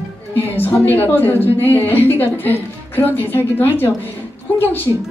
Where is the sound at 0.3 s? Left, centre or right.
Left.